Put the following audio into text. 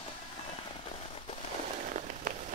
(no speech)